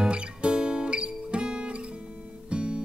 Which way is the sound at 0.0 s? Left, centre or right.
Right.